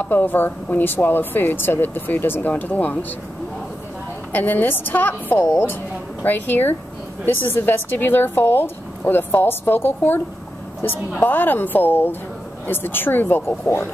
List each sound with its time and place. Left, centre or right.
0.0 s speech: left
4.3 s a woman's voice: left